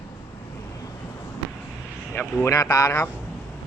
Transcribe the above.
ครับดูหน้าตานะครับ